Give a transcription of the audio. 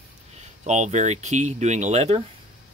It's all very key doing leather.